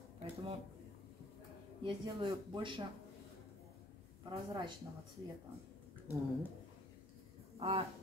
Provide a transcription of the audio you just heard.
Поэтому я сделаю больше прозрачного цвета. А